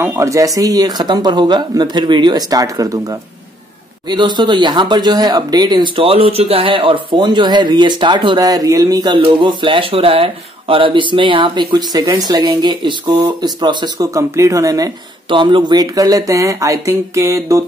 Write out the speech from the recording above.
और जैसे ही ये खत्म पर होगा मैं फिर वीडियो स्टार्ट कर दूंगा। ओके दोस्तों, तो यहाँ पर जो है अपडेट इंस्टॉल हो चुका है और फोन जो है रीस्टार्ट हो रहा है, रियलमी का लोगो फ्लैश हो रहा है और अब इसमें यहाँ पे कुछ सेकंड्स लगेंगे इसको, इस प्रोसेस को कंप्लीट होने में। तो हम लोग वेट कर लेते हैं। I think के दो।